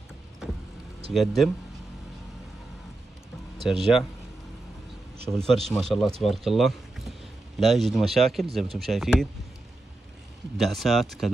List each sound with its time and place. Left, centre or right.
1.1 s speech: centre
3.5 s speech: centre
5.5 s speech: centre
10.6 s speech: centre